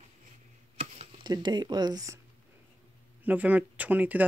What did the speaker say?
The date was November 20,